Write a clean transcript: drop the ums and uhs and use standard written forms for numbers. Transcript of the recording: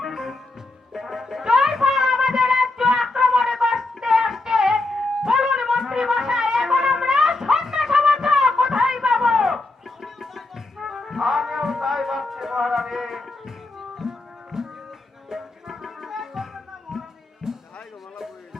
জয়পাল আমাদের রাজ্য আক্রমণ করতে আসছে। বলুন মন্ত্রী মশাই, এখন আমরা সৈন্য সামন্ত কোথায় পাবো? আমিও তাই ভাবছি মহারানী।